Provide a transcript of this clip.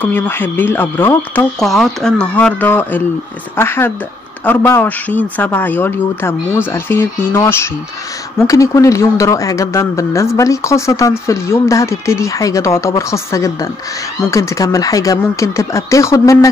يا محبي الأبراج. توقعات النهاردة الأحد 24/7 يوليو تموز 2022. ممكن يكون اليوم ده رائع جدا بالنسبة ليك، خاصة في اليوم ده هتبتدي حاجة تعتبر خاصة جدا، ممكن تكمل حاجة ممكن تبقى بتاخد منك.